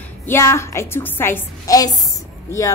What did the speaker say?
Yeah, I took size S. Yeah.